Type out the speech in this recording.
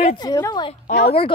No way. Oh, we're